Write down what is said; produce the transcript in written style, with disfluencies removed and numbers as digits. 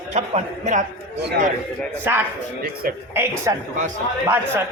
56, मेरा 60, 61, 62.